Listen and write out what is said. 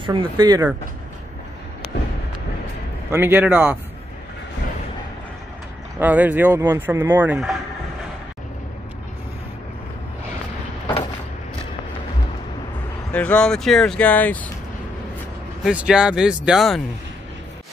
From the theater. Let me get it off. Oh, there's the old one from the morning. There's all the chairs, guys. This job is done.